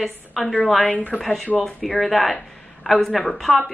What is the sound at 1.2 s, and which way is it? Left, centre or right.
A woman's voice, centre.